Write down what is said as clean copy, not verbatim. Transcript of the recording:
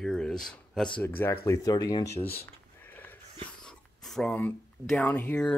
Here is, that's exactly 30 inches from down here.